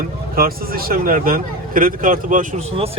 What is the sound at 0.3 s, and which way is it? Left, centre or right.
Speech, right.